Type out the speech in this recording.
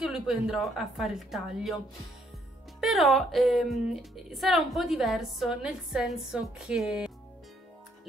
Lui poi andrò a fare il taglio. Però sarà un po' diverso, nel senso che